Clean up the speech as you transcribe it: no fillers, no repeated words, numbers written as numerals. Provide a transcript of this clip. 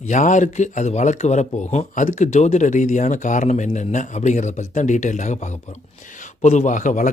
யாருக்கு அது வழக்கு வர போகும், அதுக்கு ஜோதிட ரீதியான காரணம் என்னென்ன அப்படிங்கிறத பற்றி தான் டீட்டெயில்டாக பார்க்க போகிறோம். பொதுவாக வழக்கு.